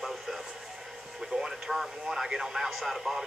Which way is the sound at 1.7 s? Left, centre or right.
Centre.